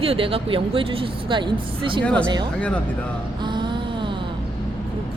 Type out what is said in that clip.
내갖고 연구해 주실 수가 있으신 거네요. 당연합니다. 아, 그렇군요.